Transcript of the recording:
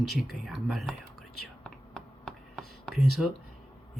뭉치니까 이게 안 말라요. 그렇죠. 그래서.